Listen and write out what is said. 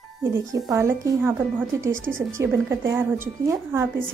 ये देखिए पालक की यहाँ पर बहुत ही टेस्टी सब्जी बनकर तैयार हो चुकी है। आप इसे